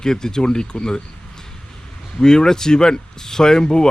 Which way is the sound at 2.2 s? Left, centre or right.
Left.